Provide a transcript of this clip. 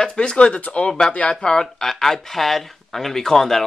That's all about the iPad. I'm going to be calling that a